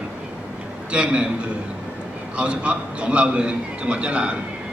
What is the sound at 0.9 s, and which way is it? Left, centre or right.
A man's voice, right.